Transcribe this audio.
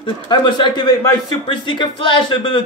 I must activate my super secret flash ability.